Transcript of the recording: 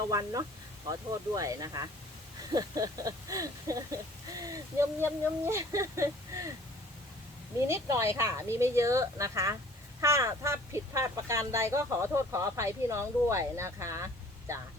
วันเนาะขอโทษด้วยนะคะ เยี่ยมเยี่ยมเยี่ยมเยี่ยม มีนิดหน่อยค่ะ มีไม่เยอะนะคะ ถ้าผิดพลาดประการใดก็ขอโทษขออภัยพี่น้องด้วยนะคะจ้ะ